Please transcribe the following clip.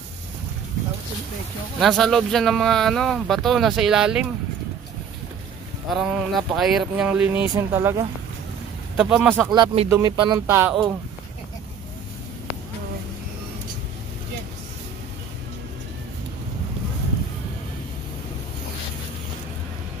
Nasa loob siya ng mga ano, bato, nasa ilalim. Parang napakahirap niyang linisin talaga. Ito pa masaklap, may dumi pa ng tao.